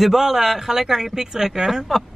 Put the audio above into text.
De ballen, ga lekker aan je pik trekken.